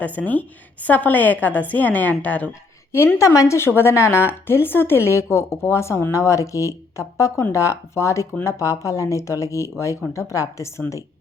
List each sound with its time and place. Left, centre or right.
0.0 s a woman's voice: centre
3.2 s a woman's voice: left